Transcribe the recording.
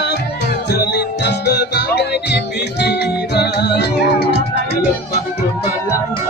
Terlintas berbagai di pikiran. Lemah pemalang.